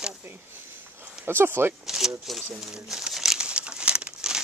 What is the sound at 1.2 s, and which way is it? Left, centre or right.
Speech, right.